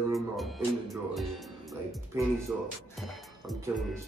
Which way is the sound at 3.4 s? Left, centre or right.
Centre.